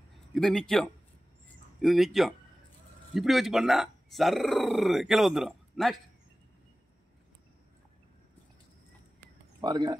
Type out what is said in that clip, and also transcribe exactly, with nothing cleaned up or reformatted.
இது நிற்கும், இது நிற்கும். இப்படி வச்சு பண்ணால் சர் கீழே வந்துடும். நெக்ஸ்ட் பாருங்க.